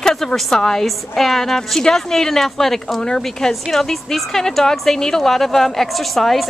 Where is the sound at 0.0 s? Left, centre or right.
Centre.